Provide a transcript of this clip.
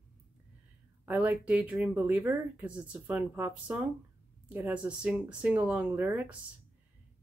I like Daydream Believer because it's a fun pop song. It has a sing-along lyrics.